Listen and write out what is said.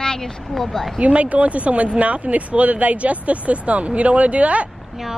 Ride a school bus. You might go into someone's mouth and explore the digestive system. You don't want to do that? No.